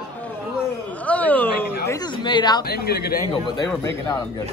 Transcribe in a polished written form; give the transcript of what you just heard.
Oh, they just made out. I didn't get a good angle, but they were making out, I'm guessing.